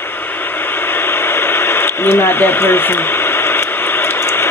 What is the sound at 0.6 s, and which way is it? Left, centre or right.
Radio, left.